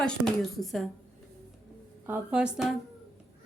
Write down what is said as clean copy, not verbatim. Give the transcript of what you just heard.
Taş mı yiyorsun sen? Alparslan.